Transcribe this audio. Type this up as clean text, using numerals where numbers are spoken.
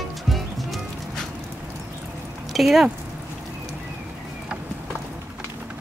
Take it off.